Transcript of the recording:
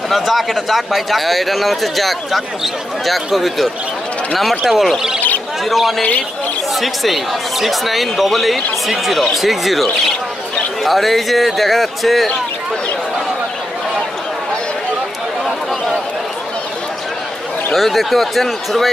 না, যাক, এটা যাক ভাই, যাক। হ্যাঁ, এটার নাম হচ্ছে জাক। জাক কবুতর। জাক কবিতর। নাম্বারটা বলো। 01868698860। 60। আর এই যে দেখা যাচ্ছে দর্শক দেখতে পাচ্ছেন ছোট ভাই।